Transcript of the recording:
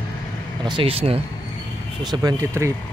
Alas 6 na. So 73.